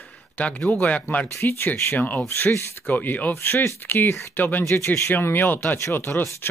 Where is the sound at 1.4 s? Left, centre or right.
Left.